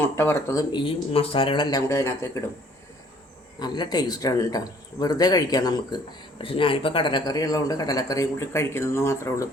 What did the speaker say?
മുട്ട വറുത്തതും ഈ മസാലകളെല്ലാം കൂടി അതിനകത്തേക്ക് ഇടും. നല്ല ടേസ്റ്റാണ് കേട്ടോ. വെറുതെ കഴിക്കാം നമുക്ക്. പക്ഷെ ഞാനിപ്പോൾ കടലക്കറി ഉള്ളതുകൊണ്ട് കടലക്കറിയും കൂടി കഴിക്കുന്നതെന്ന് മാത്രമേ ഉള്ളൂ.